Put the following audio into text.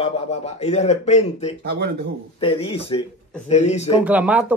Y de repente. Está bueno este jugo. Te dice. Con clamato.